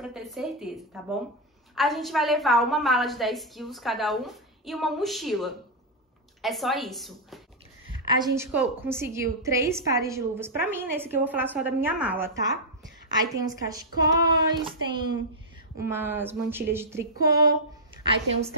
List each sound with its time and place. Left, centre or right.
0.0 s a woman's voice: centre
8.5 s a woman's voice: centre